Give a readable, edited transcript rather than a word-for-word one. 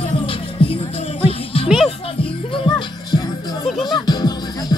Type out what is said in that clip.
Uy, miss! Sige na! Sige na!